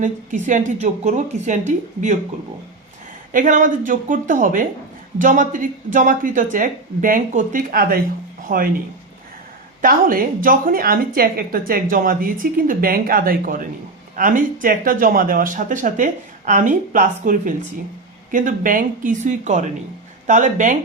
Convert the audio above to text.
কিছু এন্ট্রি যোগ করব, কিছু এন্ট্রি বিয়োগ করব। এখানে আমাদের যোগ করতে হবে জমাকৃত চেক ব্যাংক কর্তৃক আদায় হয়নি। তাহলে যখনই আমি একটা চেক জমা দিয়েছি কিন্তু ব্যাংক আদায় করেনি, আমি চেকটা জমা দেওয়ার সাথে সাথে আমি প্লাস করে ফেলছি, কিন্তু ব্যাংক কিছুই করেনি, তাহলে ব্যাংক।